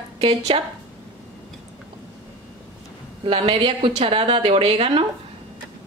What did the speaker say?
Ketchup, la media cucharada de orégano.